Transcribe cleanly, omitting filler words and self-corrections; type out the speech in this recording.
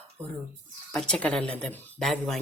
ஒரு பச்சை கலரில் அந்த பேக் வாங்கி.